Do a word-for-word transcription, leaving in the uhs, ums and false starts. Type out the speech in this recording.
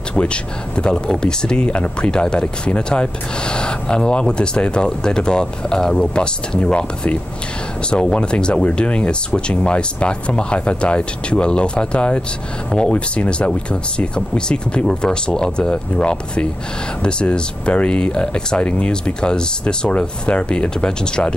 Which develop obesity and a pre-diabetic phenotype. And along with this, they, they develop uh, robust neuropathy. So one of the things that we're doing is switching mice back from a high-fat diet to a low-fat diet. And what we've seen is that we can see, we see complete reversal of the neuropathy. This is very uh, exciting news because this sort of therapy intervention strategy